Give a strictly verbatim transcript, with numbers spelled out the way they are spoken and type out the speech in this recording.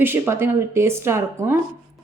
Fish பார்த்திங்கன்னா நல்லா டேஸ்ட்டாக இருக்கும்.